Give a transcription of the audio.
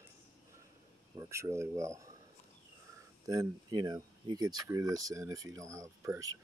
Works really well. Then, you know, you could screw this in if you don't have pressure.